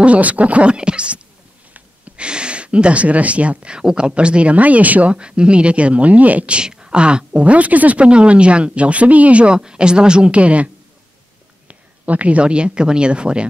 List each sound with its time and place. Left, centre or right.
0.0 s speech: right
5.1 s speech: right
6.5 s speech: right
9.6 s speech: right